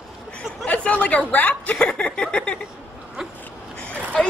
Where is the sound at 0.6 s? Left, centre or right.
Left.